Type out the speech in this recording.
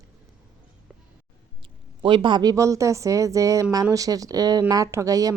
ওই ভাবি বলতেছে যে মানুষের না ঠগাইয়া।